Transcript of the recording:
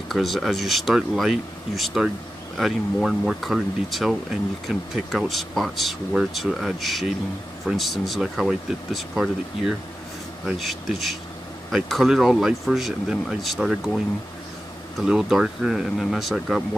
Because as you start light, you start adding more and more color and detail, and you can pick out spots where to add shading. For instance, like how I did this part of the ear, I colored all light first, and then I started going a little darker, and then as I got more